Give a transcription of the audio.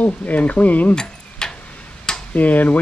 And clean. And when